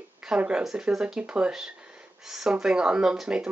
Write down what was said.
Kind of gross. It feels like you put something on them to make them